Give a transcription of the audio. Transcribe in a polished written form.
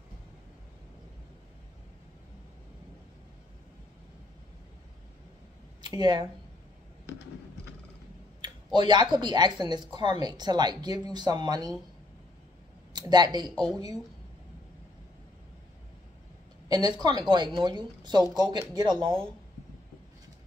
Yeah. Or y'all could be asking this karmic to like give you some money that they owe you. And this karmic gonna ignore you. So go get a loan.